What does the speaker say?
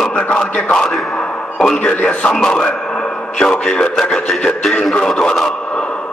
प्रकार के कार्य उनके लिए संभव है, क्योंकि वे प्रकृति के तीन गुणों द्वारा।